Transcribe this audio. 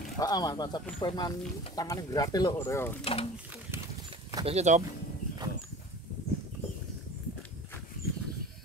Heeh, Mas, WhatsApp preman tangane gratis lho yo. Wis, Com.